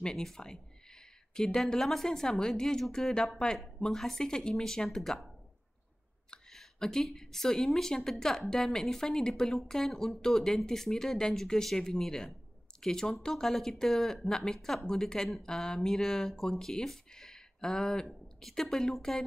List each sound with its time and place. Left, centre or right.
0.0 s a sound: centre
1.6 s speech: centre
6.3 s speech: centre